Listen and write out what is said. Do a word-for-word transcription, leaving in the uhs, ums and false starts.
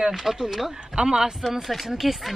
At onu lan. Ama aslanın saçını kestim.